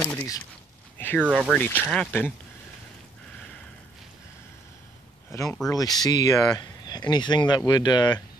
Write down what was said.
Somebody's here already trapping. I don't really see anything that would